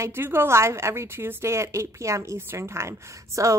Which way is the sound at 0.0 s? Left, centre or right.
Right.